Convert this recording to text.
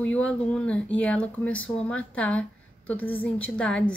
A Luna e ela começou a matar todas as entidades.